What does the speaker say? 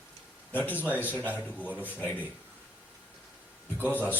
That is why I said I have to go on a Friday, because ಆ.